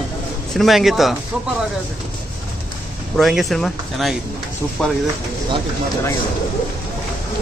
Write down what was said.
Cinema ಹೆಂಗಿತ್ತು? Super ಆಗೈತೆ. Bro, ಹೆಂಗೆ ಸಿನಿಮಾ? ಚೆನ್ನಾಗಿತ್ತು, ಸೂಪರ್ ಆಗಿದೆ, ಚೆನ್ನಾಗಿದೆ.